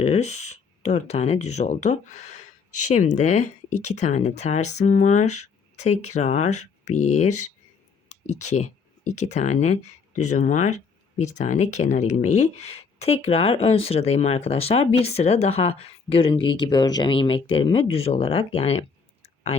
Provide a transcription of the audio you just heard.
Düz. 4 tane düz oldu. Şimdi 2 tane tersim var. Tekrar 1, 2. 2 tane düzüm var. Bir tane kenar ilmeği. Tekrar ön sıradayım arkadaşlar. Bir sıra daha göründüğü gibi öreceğim ilmeklerimi düz olarak, yani.